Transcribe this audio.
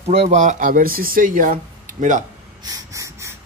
Prueba a ver si sella. Mira.